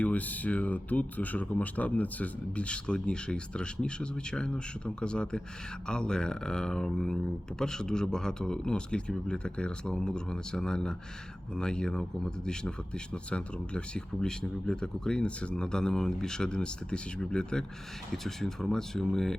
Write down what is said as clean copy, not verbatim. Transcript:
Ось тут широкомасштабне, це більш складніше і страшніше, звичайно, що там казати. Але, по-перше, дуже багато, ну, оскільки бібліотека Ярослава Мудрого національна, вона є науково-методичним фактично центром для всіх публічних бібліотек України. Це на даний момент більше 11 тисяч бібліотек. І цю всю інформацію ми